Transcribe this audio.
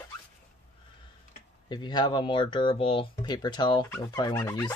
If you have a more durable paper towel, you'll probably want to use